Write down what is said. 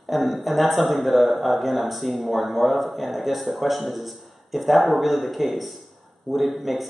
And that's something that, again, I'm seeing more and more of. And I guess the question is if that were really the case, would it make